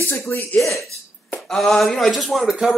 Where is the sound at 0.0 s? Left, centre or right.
Left.